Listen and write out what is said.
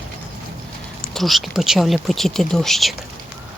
Трошки почав ляпотіти дощик.